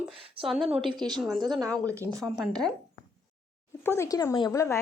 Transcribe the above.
So அந்த notification வந்ததும் நான் உங்களுக்கு இன்ஃபார்ம் பண்ணுறேன். இப்போதைக்கு நம்ம எவ்வளோ